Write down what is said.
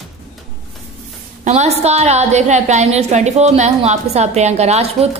नमस्कार, आप देख रहे हैं प्राइम न्यूज़ 24। मैं हूं आपके साथ प्रियंका राजपूत।